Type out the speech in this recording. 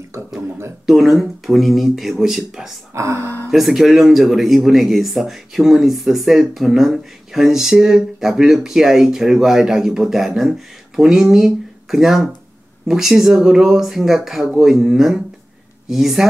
그런 건가요? 또는 본인이 되고 싶어서. 그래서 결론적으로 이분에게 있어 humanist self는 현실 WPI 결과라기보다는 본인이 그냥 묵시적으로 생각하고 있는 이상.